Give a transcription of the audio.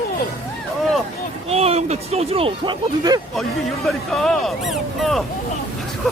형, 나 진짜 어지러워. 토할 것 같은데? 아, 이게 이런다니까. 아.